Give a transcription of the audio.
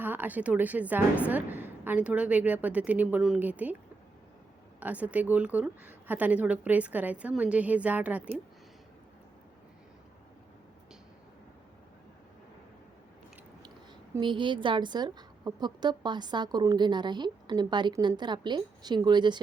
असे थोडेसे जाडसर आणि थोडं वेगळ्या पद्धतीने बनवून घेते. असं ते गोल करून हाताने थोडं प्रेस करायचं म्हणजे हे जाड राहतील. मी हे जाडसर फक्त 5-6 करून घेणार आहे आणि बारीक नंतर आपले शिंगोळे जसे.